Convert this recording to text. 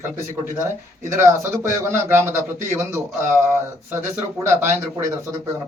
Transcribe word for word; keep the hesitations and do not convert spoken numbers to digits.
ಕಲ್ಪಿಸಿಕೊಟ್ಟಿದ್ದಾರೆ. ಇದರ ಸದುಪಯೋಗವನ್ನು ಗ್ರಾಮದ ಪ್ರತಿ ಒಂದು ಆ, ಸದಸ್ಯರು ಕೂಡ, ತಾಯಂದಿರು ಕೂಡ ಇದರ ಸದುಪಯೋಗವನ್ನು.